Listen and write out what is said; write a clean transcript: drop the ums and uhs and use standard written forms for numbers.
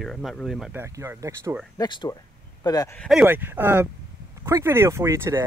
Here, I'm not really in my backyard. Next door, next door. But anyway, quick video for you today.